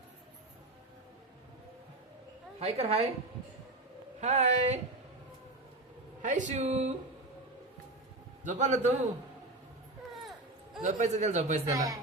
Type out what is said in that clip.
हाय कर, हाय हाय हाय. शिव, झोपाला तू? झोपायचं त्याला, झोपायचं त्याला.